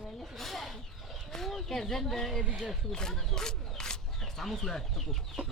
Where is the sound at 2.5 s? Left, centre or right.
Right.